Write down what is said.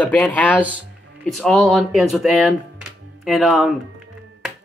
The band has. It's all on Ends with And. And.